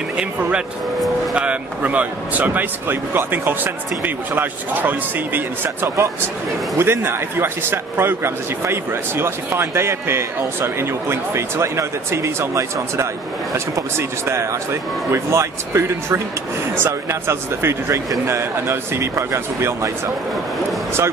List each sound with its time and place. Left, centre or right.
0.2 s a man's voice: centre; by 19.9 s right